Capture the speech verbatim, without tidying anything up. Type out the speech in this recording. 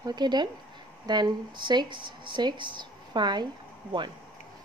Okay, done. Then six, six, five, one.